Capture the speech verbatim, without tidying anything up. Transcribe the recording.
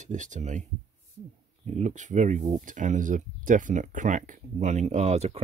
This to me, it looks very warped, and there's a definite crack running. Ah, there's a crack.